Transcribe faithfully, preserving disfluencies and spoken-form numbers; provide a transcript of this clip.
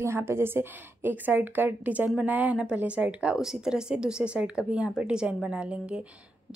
यहाँ पे जैसे एक साइड का डिज़ाइन बनाया है ना पहले साइड का, उसी तरह से दूसरे साइड का भी यहाँ पे डिज़ाइन बना लेंगे।